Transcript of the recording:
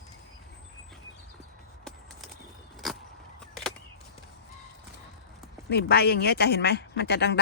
นี่ใบอย่างเงี้ยจะเห็นไหมมันจะด่